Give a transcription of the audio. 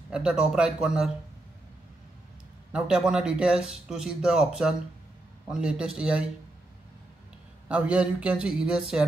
At the top right corner. Now tap on the details to see the option on latest AI. Now here you can see erase.